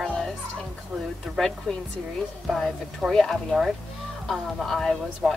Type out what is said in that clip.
List include the Red Queen series by Victoria Aveyard. I was